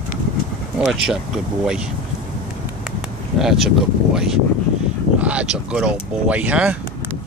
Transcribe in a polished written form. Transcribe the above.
What's up, good boy? That's a good boy. That's a good old boy, huh?